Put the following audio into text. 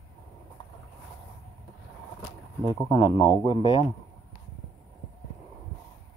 Đây có cái nền mộ của em bé nè.